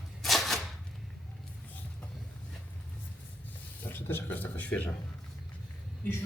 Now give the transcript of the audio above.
Tarcza też jakaś taka świeża. Już.